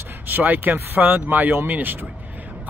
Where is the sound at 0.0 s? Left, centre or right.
Right.